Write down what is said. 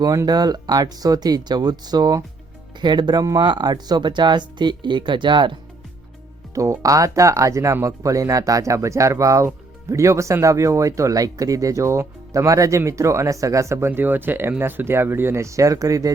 ગોંડલ 800થી 1400, ખેડબ્રહ્મા 850થી 1000. તો આ હતા આજના મગફળીના તાજા બજાર ભાવ. વિડીયો પસંદ આવ્યો હોય તો લાઈક કરી દેજો. તમારા જે મિત્રો અને સગા સંબંધીઓ છે એમના સુધી આ વિડીયોને શેર કરી દેજો.